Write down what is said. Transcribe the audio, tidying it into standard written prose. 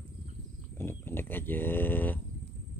Pendek-pendek aja.